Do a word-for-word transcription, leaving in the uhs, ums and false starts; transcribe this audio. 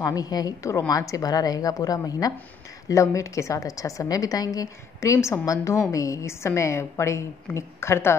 स्वामी है ही, तो रोमांच से भरा रहेगा पूरा महीना। लवमेट के साथ अच्छा समय बिताएंगे। प्रेम संबंधों में इस समय बड़ी निखरता।